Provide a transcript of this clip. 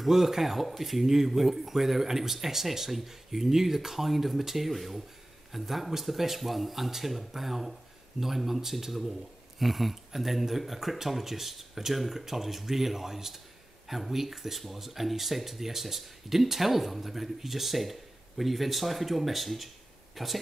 Work out if you knew where they were, and it was SS, so you knew the kind of material, and that was the best one until about 9 months into the war. Mm-hmm. And then a cryptologist, a German cryptologist, realised how weak this was, and he said to the SS, he didn't tell them, he just said, when you've enciphered your message, cut it.